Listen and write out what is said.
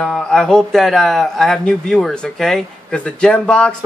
I hope that I have new viewers, okay? Because the gem box